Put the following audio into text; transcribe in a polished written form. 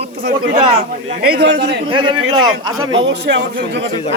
অত্যাচার করবেন না। এই ধরনের যদি কোনো মেয়ে থেকে থাকেন, অবশ্যই আমাদের সাথে যোগাযোগ।